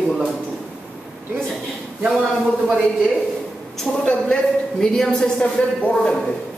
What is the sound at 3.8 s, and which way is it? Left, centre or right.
Speech, centre.